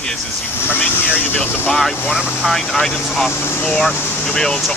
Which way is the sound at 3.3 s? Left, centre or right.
Left.